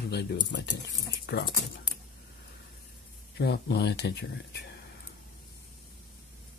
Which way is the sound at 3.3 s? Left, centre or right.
Left.